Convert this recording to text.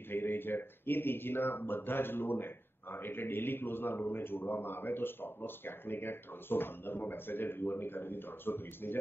થઈ રહી છે. એ તેજીના બધા જ લોને, એટલે ડેલી ક્લોઝના લોને જોડવામાં આવે તો સ્ટોપ લોસ ક્યાંક ને ક્યાંક 315માં બેસે છે. વ્યુઅરની ખરીદી 330ની છે.